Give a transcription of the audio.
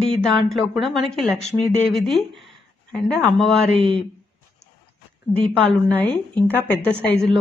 దాంట్లో కూడా మనకి లక్ష్మీదేవిది అండ్ అమ్మవారి దీపాలు ఉన్నాయి. ఇంకా పెద్ద సైజుల్లో.